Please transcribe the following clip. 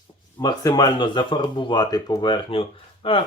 максимально зафарбувати поверхню, а